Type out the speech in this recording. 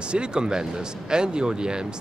Silicon vendors and the ODMs.